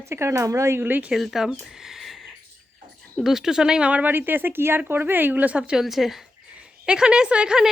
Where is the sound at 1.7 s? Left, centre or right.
Centre.